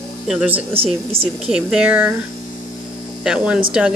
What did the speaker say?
You know, there's, let's see if you see the cave there. That one's dug